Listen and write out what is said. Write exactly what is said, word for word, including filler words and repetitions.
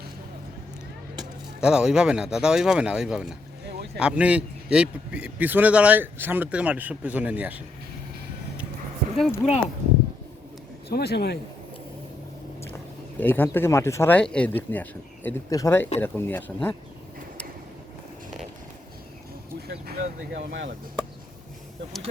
দাদা ওইভাবে না, দাদা ওইভাবে না, ওইভাবে না। আপনি এই পি- পিছনে দাঁড়ায় সামনের থেকে মাটি সব পিছনে নিয়ে আসেন। এটা ঘুরা সমস্যা নাই। এইখান থেকে মাটি সরায় এই দিক নিয়ে আসেন, এদিক থেকে সরাই এরকম নিয়ে আসেন। হ্যাঁ। পুঁইশাকগুলো দেখে আমার মায়া লাগবে।